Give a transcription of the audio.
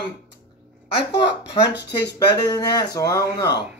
I thought punch tastes better than that, so I don't know.